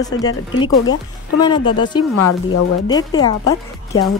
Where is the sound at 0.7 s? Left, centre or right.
Left.